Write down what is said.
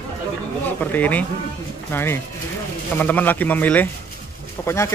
Seperti ini. Nah, ini teman-teman lagi memilih. Pokoknya.